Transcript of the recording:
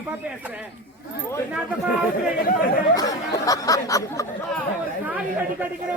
பேசுறேன். என்னத்தப்பா அவசரம்? ஒரு காலி கட்டி கட்டிக்கிற.